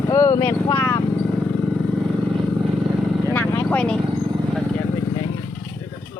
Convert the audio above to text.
เออแม่นความ หนักไหมค่อยนี่ ถ้าแขนไม่แข็งเดี๋ยวก็